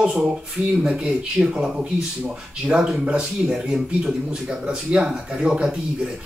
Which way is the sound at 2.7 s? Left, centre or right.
Centre.